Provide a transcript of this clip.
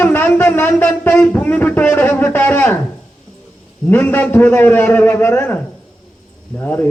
ನಂದ ನಂದಂತ ಈ ಭೂಮಿ ಬಿಟ್ಟು ಓಡಿ ಹೋಗ್ಬಿಟ್ಟಾರ. ನಿಂದಂತ ಹೋದವ್ರು ಯಾರು ಅದಾರೇನ? ಯಾರು?